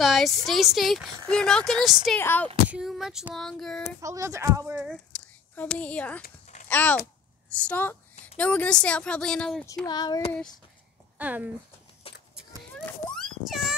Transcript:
Guys, stay safe. We are not going to stay out too much longer. Probably another hour. Probably, yeah. Ow. Stop. No, we're going to stay out probably another 2 hours.